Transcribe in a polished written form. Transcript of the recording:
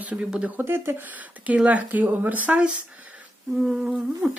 Собі буде ходити. Такий легкий оверсайз. Ну,